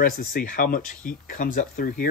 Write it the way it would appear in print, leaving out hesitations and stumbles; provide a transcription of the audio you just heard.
To see how much heat comes up through here.